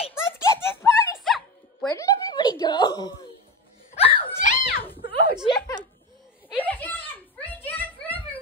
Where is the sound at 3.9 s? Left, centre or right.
Left.